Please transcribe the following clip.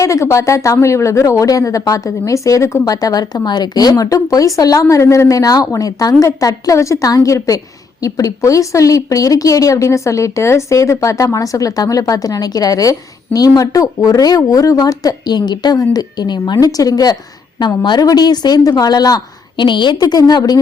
சேதுக்கு பார்த்தா தமிழ் இவ்வளவு தூரம் ஓடியாந்ததை பார்த்ததுமே சேதுக்கும் பார்த்தா வருத்தமா இருக்கு. நீ மட்டும் பொய் சொல்லாம இருந்திருந்தேனா உன்னை தங்க தட்டுல வச்சு தாங்கியிருப்பேன், இப்படி பொய் சொல்லி இப்படி இருக்கியடி அப்படின்னு சொல்லிட்டு சேது பார்த்தா மனசுக்குள்ள தமிழை பார்த்து நினைக்கிறாரு. நீ மட்டும் ஒரே ஒரு வார்த்தை என்கிட்ட வந்து என்னை மன்னிச்சிருங்க, நம்ம மறுபடியும் சேர்ந்து வாழலாம், என்னை ஏத்துக்கங்க அப்படின்னு.